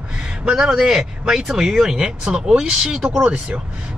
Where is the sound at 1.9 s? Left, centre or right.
Centre.